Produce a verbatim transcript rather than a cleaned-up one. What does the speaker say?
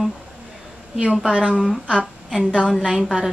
Yung parang up and down line para